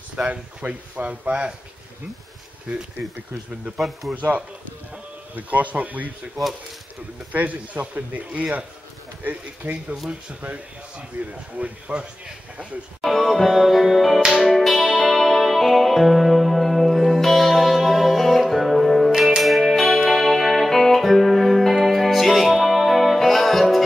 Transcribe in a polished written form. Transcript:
Stand quite far back, because when the bird goes up, the goshawk leaves the glove, but when the pheasant's up in the air, it kind of looks about to see where it's going first. So it's Sini.